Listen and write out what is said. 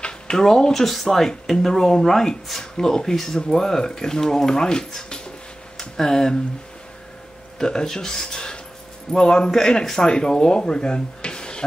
They're all just like in their own right, little pieces of work in their own right. That are just, well, I'm getting excited all over again.